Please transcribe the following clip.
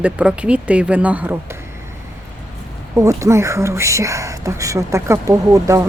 Про квіти і виноград. От, мої хороші. Так що така погода.